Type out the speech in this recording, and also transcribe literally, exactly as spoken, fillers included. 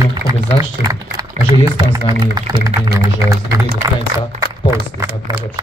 Wyjątkowy zaszczyt, że jest Pan z nami w tym dniu, że z drugiego krańca Polski, z nadmorza.